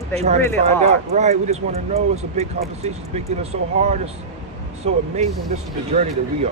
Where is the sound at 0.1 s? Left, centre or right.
Right.